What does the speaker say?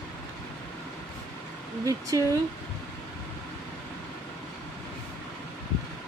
Which.